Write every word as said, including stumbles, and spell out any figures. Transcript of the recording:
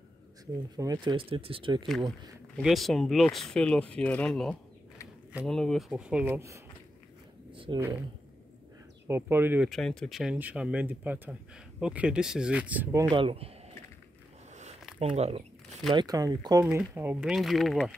So Fomento Estate is tricky, but I guess some blocks fell off here. I don't know. I don't know where for fall off. So, or probably they were trying to change and mend the pattern. Okay, this is it. Bungalow. Bungalow. If you like, you call me, I'll bring you over.